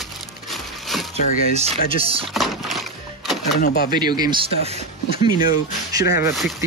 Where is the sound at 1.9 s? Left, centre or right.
Centre.